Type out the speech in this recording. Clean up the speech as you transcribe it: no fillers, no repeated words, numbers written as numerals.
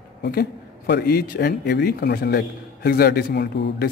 Okay, for each and every conversion, like hexadecimal to